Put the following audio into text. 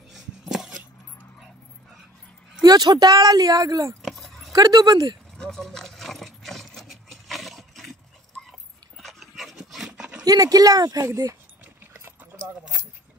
यो छोटा वाला लिया अगला, कर दो बंद। ये ना किला में फेंक दे।